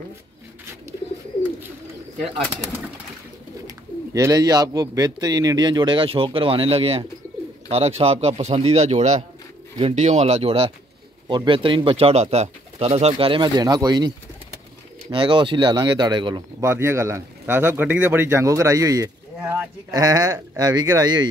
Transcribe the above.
अच्छा। ये लें जी, आपको बेहतरीन इंडियन जोड़े का शौक करवाने लगे हैं। तारक साहब का पसंदीदा जोड़ा है, गिनटियों वाला जोड़ा है और बेहतरीन बच्चा उड़ाता है। तारक साहब कह रहे हैं मैं देना कोई नहीं, मैं कहा ਅਸੀਂ ਲੈ ਲਾਂਗੇ ਤੁਹਾਡੇ ਕੋਲੋਂ, ਬਾਦੀਆਂ ਗੱਲਾਂ ਨੇ। तारक साहब, कटिंग तो बड़ी जंगो कराई हुई है, हैवी कराई हुई।